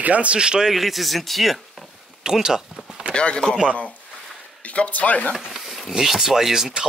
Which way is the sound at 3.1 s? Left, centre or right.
Left.